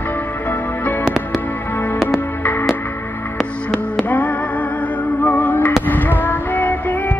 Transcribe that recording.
空を見上げて。